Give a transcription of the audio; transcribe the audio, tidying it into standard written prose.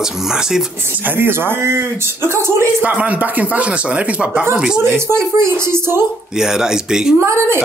That's massive. It's heavy as well. Huge. Look how tall it is. Batman back in fashion or something. Everything's about Batman recently. It's 33 inches tall. Yeah, that is big. Mad, isn't it?